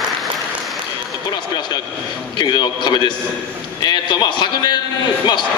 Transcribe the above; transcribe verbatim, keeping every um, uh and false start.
えーと、ポラスクラシカ研究所の壁です。えーとまあ、昨年、まあ、